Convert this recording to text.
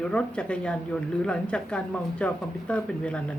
รถจักรยานยนต์ หรือหลังจากการมองจอคอมพิวเตอร์เป็นเวลานาน